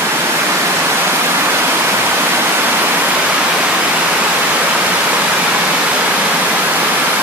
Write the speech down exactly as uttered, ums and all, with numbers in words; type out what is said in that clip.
(no speech)